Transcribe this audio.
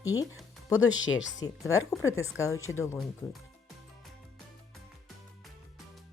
І по дощечці, зверху притискаючи долонькою.